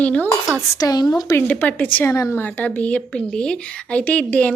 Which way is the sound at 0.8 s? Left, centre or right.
Left.